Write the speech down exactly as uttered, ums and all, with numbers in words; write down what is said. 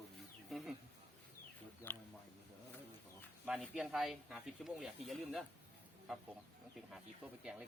รถยังใหม่ๆอยู่เลย บ้านนี้เปลี่ยนไทยหาสิบชั่วโมงเลยพี่อย่าลืมเด้อ ครับผมมันถึงหาสิบโทรไปแกงเลย.